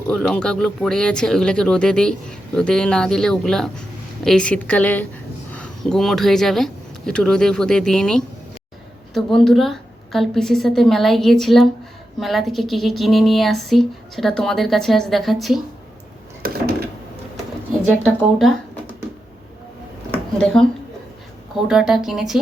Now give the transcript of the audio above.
ও লঙ্কাগুলো পড়ে গেছে, ওইগুলোকে রোদে দিই। রোদে না দিলে ওগুলা এই শীতকালে গুমোট হয়ে যাবে, একটু রোদে ফোদে দিয়ে নিই। তো বন্ধুরা, কাল পিসির সাথে মেলায় গিয়েছিলাম। মেলা থেকে কী কী কিনে নিয়ে আসছি সেটা তোমাদের কাছে আজ দেখাচ্ছি। এই যে একটা কৌটা, দেখুন কৌটাটা কিনেছি।